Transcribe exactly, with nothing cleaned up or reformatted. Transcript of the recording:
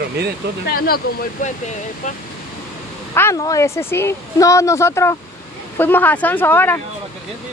Pero miren, entonces. Pero no como el puente del Pasto. Ah, no, ese sí. No, nosotros fuimos a Sonso ahora.